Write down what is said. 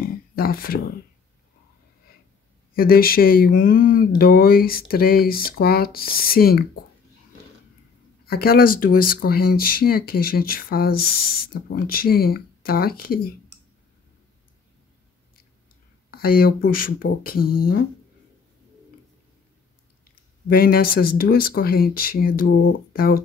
Da flor. Eu deixei 1, 2, 3, 4, 5. Aquelas duas correntinhas que a gente faz na pontinha, tá aqui. Aí, eu puxo um pouquinho. Vem nessas duas correntinhas da outra.